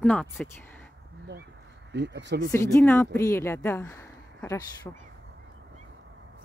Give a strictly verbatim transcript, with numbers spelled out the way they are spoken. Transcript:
пятнадцать. Да. И абсолютно Середина апреля, да. Хорошо.